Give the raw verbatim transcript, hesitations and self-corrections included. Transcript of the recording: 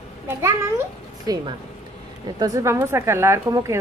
¿Verdad, mami? Sí, mami. Entonces vamos a calar cómo quedó.